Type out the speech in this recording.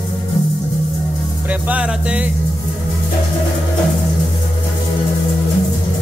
Prepárate.